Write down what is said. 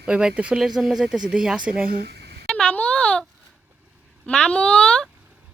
ওই বাড়িতে ফুলের জন্য যাইতেছি, দেখি আসে নাহি। মামু, মামু।